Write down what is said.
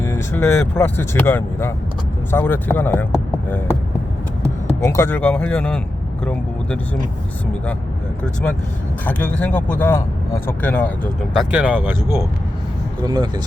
실내 플라스틱 질감입니다. 좀 싸구려 티가 나요. 예. 원가 절감 하려는 그런 부분들이 좀 있습니다. 예, 그렇지만 가격이 생각보다 좀 낮게 나와가지고 그러면 괜찮.